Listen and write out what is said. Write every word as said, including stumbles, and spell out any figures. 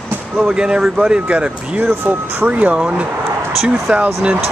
Hello again, everybody. I've got a beautiful pre-owned two thousand